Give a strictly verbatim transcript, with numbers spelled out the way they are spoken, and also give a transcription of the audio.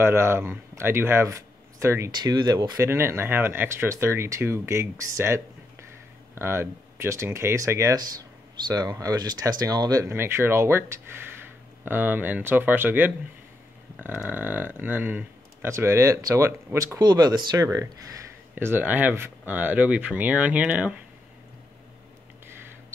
But um, I do have thirty-two that will fit in it, and I have an extra thirty-two gig set, uh, just in case, I guess. So I was just testing all of it to make sure it all worked. Um, and so far, so good. Uh, and then that's about it. So what what's cool about this server is that I have uh, Adobe Premiere on here now.